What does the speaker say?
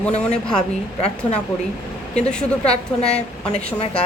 মনে মনে ভাবি, প্রার্থনা করি, কিন্তু শুধু প্রার্থনায় অনেক সময় কাজ।